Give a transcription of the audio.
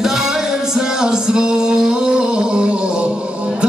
Dajem carstvo.